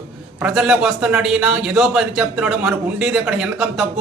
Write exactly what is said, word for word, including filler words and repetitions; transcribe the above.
ప్రజల్లోకి వస్తున్నాడు ఈయన, ఏదో పని చెప్తున్నాడు, మనకు ఉండేది ఇక్కడ ఇన్కమ్ తక్కువ.